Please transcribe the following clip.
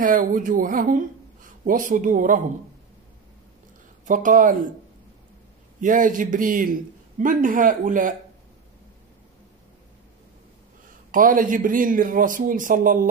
وجوههم وصدورهم. فقال: يا جبريل، من هؤلاء؟ قال جبريل للرسول صلى الله.